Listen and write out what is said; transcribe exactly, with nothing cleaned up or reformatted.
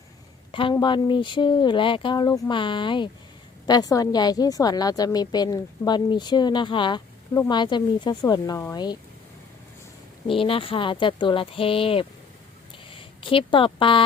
ทั้งบอนมีชื่อและก็ลูกไม้ แต่ส่วนใหญ่ที่สวนเราจะมีเป็นบอนมีชื่อนะคะ ลูกไม้จะมีสัดส่วนน้อย นี้นะคะจตุรเทพ คลิปต่อไป